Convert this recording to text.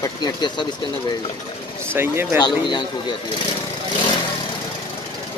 पट्टियाँ अट्टियाँ सब इसके अंदर वेल्ड है। सही है, सालों की जान छूट जाती है।